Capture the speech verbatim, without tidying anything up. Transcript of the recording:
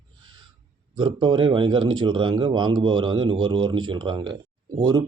விற்பவரை வணிகர்னு சொல்கிறாங்க, வாங்குபவரை வந்து நுகர்வோர்னு சொல்கிறாங்க. ஒரு.